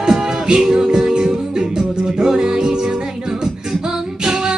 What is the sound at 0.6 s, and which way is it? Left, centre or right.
Music, centre.